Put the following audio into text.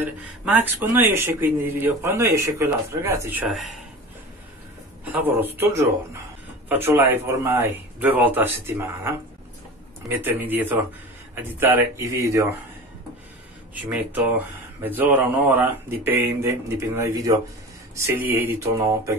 Max, quando esce quindi il video? Quando esce quell'altro? Ragazzi, cioè, lavoro tutto il giorno, faccio live ormai 2 volte alla settimana, mettermi dietro a editare i video ci metto mezz'ora, un'ora, dipende dai video se li edito o no, perché